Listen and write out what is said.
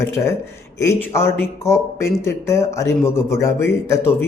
பெற்ற HRD காப் பெண் திட்ட அறிமுக விழாவில் டத்தோ.